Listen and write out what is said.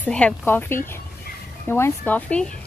We have coffee. You want coffee?